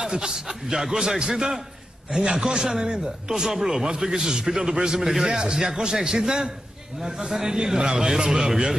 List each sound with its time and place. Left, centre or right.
0.0 s speech: centre